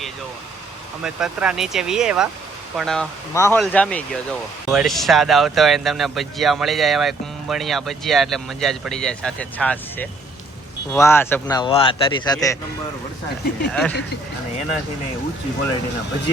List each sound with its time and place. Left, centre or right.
1.0 s speech: centre
13.7 s speech: centre